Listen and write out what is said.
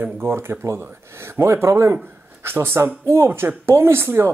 Gorke plodove. Moj je problem što sam uopće pomislio.